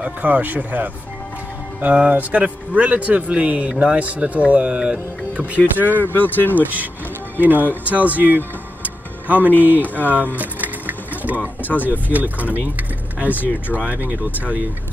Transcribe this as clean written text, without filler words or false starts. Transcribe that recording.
A car should have. It's got a relatively nice little computer built in, which, you know, tells you how many, well, tells you a fuel economy. As you're driving, it'll tell you.